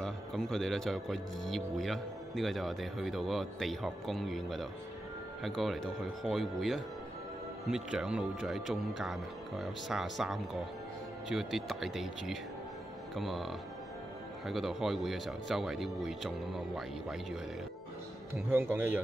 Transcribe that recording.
啦，咁佢哋咧就有個議會啦。呢個就我哋去到嗰個地殼公園嗰度，喺嗰度嚟到去開會啦。咁啲長老就喺中間啊，佢話有33個，主要啲大地主。咁啊喺嗰度開會嘅時候，周圍啲會眾咁啊圍住佢哋啦。同香港一樣。